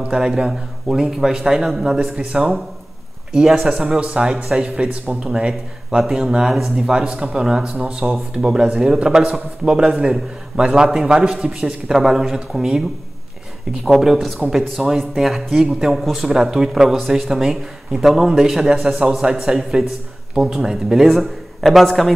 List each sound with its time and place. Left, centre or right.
0.1 s a man's voice: centre